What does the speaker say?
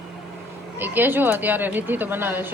એ કહેજો. અત્યારે રિદ્ધિ તો બનાવે છે.